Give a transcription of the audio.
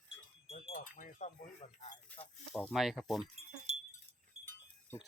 ออกไม่ซ่อมบ่มีปัญหาซ่อม ออกไม่ครับผม ลูก